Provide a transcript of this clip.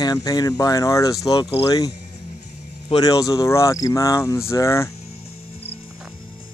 Hand painted by an artist locally. Foothills of the Rocky Mountains there.